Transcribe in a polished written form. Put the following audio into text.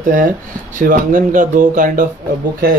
हैं। शिवांगन का दो kind of book है।